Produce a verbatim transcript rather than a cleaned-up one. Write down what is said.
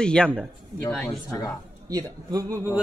一样的。一短一长，一短不不不不。